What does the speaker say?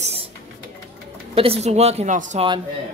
But this wasn't working last time.